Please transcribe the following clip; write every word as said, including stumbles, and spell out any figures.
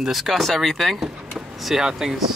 Discuss everything, see how things